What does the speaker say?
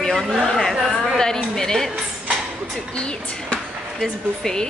We only have 30 minutes to eat this buffet.